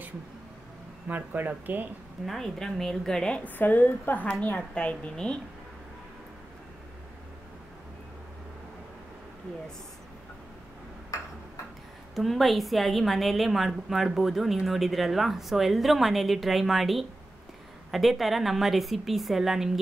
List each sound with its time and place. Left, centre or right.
1.0 s speech: right
2.2 s a woman's voice: centre
3.4 s a woman's voice: left; by 5.4 s centre
12.2 s a woman's voice: centre